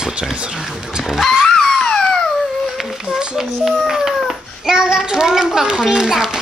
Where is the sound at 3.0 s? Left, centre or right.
Centre.